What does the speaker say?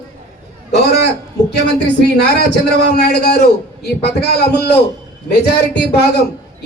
గౌరవ ముఖ్యమంత్రి శ్రీ నారా చంద్రబాబు నాయుడు గారు ఈ పథకాల అమల్లో మెజారిటీ భాగం.